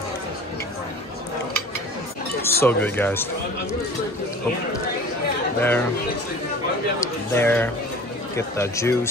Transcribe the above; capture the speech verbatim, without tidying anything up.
So good, guys. Oh, there, there. Get the juice.